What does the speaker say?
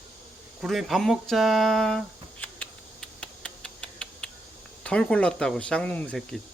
구름이 밥 먹자. 털 골랐다고 쌍놈 새끼.